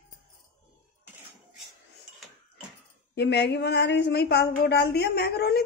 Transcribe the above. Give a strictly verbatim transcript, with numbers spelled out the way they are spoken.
ये मैगी बना रही हूँ, इसमें ही पास वो डाल दिया मैकरोनी।